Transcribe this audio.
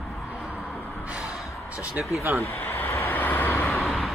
It's a Snoopy van.